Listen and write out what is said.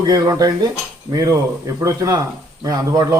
గేదెలు ఉంటాయండి. మీరు ఎప్పుడు వచ్చినా మేము అందుబాటులో.